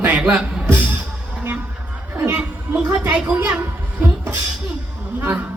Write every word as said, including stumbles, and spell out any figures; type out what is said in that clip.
แตกแล้ว เป็นไงเป็นไงมึงเข้าใจกูยังหึหึ ไป